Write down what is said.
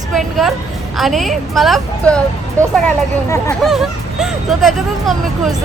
Spend कर आणि मला डोसा खायला घेऊन जा. सो त्याच्यातच मम्मी खुश.